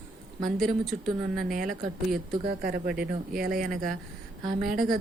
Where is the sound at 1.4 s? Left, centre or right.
Right.